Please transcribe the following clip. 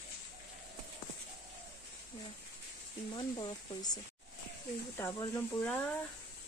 ইমান বৰফ পৰিছে। এইবোৰ টাবত একদম পূৰা।